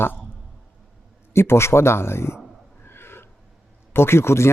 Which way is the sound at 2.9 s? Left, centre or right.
Left.